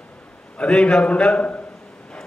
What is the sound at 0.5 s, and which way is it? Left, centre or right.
A man's voice, left.